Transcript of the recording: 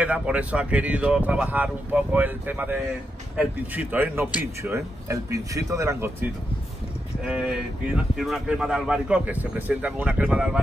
Por eso ha querido trabajar un poco el tema del pinchito, ¿eh? No pincho, ¿eh? El pinchito de langostino. Tiene una crema de albaricoque, se presenta con una crema de albaricoque.